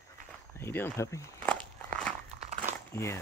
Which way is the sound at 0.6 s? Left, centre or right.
Centre.